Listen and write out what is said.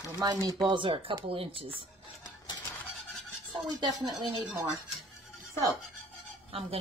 Well, my meatballs are a couple inches, so we definitely need more. So I'm going